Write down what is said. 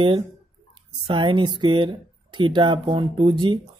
Sine square theta upon 2g।